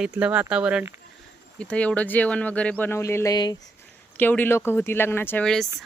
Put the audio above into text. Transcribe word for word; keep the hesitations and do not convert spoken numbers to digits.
इथलं वातावरण, इथं एवढं जेवण वगैरे बनवलेलं आहे. केवढी लोकं होती लग्नाच्या वेळेस.